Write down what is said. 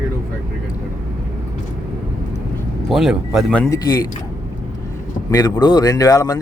Factory కట్టాడు. పోన్లే, 10 మందికి మీరు ఇప్పుడు 2000 మంది.